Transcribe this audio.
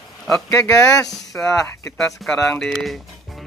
Oke guys, kita sekarang di